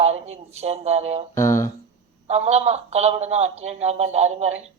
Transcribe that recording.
കാര്യം ചിന്തിച്ചത് എന്താ അറിയോ? ആ. നമ്മളെ മക്കളവിടെ നാട്ടിലുണ്ടാകുമ്പോ എല്ലാരും പറയും.